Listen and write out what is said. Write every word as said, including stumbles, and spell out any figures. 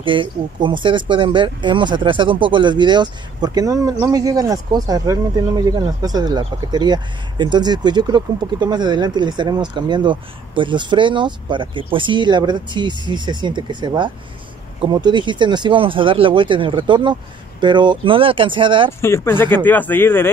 Que como ustedes pueden ver, hemos atrasado un poco los videos porque no, no me llegan las cosas, realmente no me llegan las cosas de la paquetería. Entonces pues yo creo que un poquito más adelante le estaremos cambiando pues los frenos para que pues sí, la verdad sí, sí se siente que se va. Como tú dijiste, nos íbamos a dar la vuelta en el retorno, pero no la alcancé a dar. Yo pensé que te iba a seguir derecho.